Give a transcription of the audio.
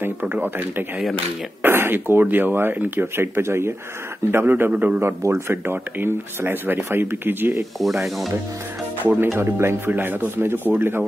हैं कि product authentic है या नहीं है। ये कोड दिया हुआ है, इनकी वेबसाइट पे जाइए www.boldfit.in/verify भी कीजिए, एक कोड आएगा वहाँ पे, कोड नहीं sorry blank field आएगा, तो उसमें जो कोड लिखा हुआ।